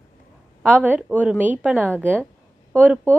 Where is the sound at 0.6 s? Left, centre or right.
Centre.